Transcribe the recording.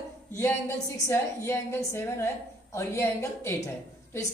ये एंगल 6 है, ये एंगल 7 है और ये एंगल 8 है। तो।